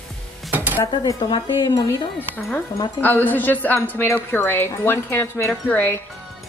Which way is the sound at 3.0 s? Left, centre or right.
Left.